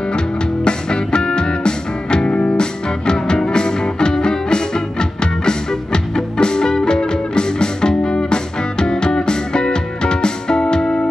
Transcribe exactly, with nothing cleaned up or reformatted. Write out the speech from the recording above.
(no speech)